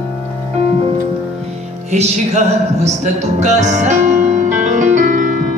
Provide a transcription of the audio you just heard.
He llegado hasta tu casa.